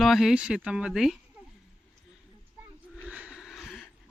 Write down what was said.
आहे शेतामध्ये.